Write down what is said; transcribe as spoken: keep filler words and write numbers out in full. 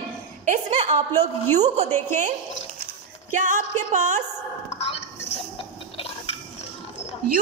इसमें आप लोग यू को देखें, क्या आपके पास?